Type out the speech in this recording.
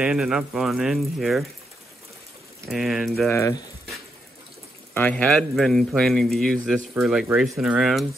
Standing up on end here, and I had been planning to use this for like racing around.